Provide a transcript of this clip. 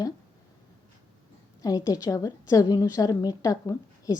आणि त्याच्यावर चवीनुसार मीठ टाकून हे.